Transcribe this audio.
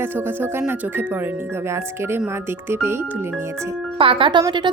থোকা থোকা না চোখে পড়েনি, তবে আজকের মা দেখতে পেয়েই তুলে নিয়েছে। পাকা টমেটোটা।